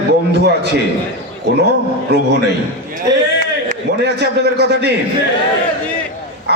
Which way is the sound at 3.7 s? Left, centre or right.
Right.